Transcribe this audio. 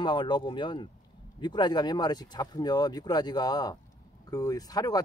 망을 넣어보면 미꾸라지가 몇 마리씩 잡히면 미꾸라지가 그 사료가.